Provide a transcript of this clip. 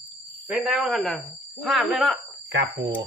เป็นได้ว่าหันน่ะ พลาดเลยเนาะ ครับปู